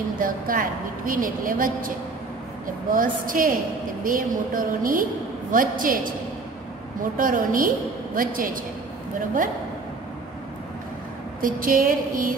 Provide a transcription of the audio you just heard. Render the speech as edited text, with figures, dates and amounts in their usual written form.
The car. Between એટલે વચ્ચે. એટલે બસ છે તે બે મોટરોની વચ્ચે છે, મોટરોની વચ્ચે છે, બરોબર? The chair is